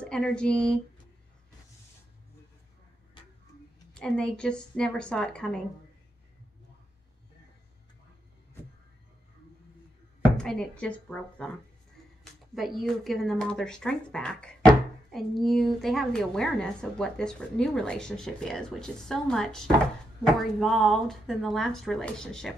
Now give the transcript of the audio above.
Energy, and they just never saw it coming. And it just broke them. But you've given them all their strength back, and they have the awareness of what this new relationship is, which is so much more evolved than the last relationship.